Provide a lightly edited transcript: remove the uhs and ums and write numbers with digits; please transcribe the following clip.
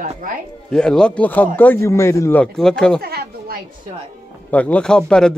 Right? Yeah, look how good you made it look. Look how to have the light shut. Look how better.